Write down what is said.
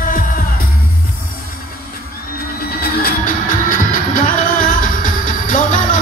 สุดท้ายแล้วนะฮะ ลองได้ลอง